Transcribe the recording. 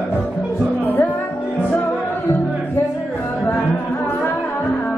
That's all you care about.